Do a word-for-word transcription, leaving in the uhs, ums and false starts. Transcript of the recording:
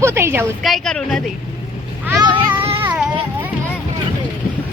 થઈ જવું, કઈ કરવું નથી.